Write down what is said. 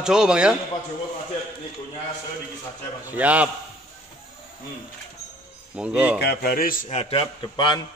Jawa, Bang, ya. Innova Jawa Pajet, negonya sedikit saja, Bang. Siap. Monggo. Tiga baris hadap depan.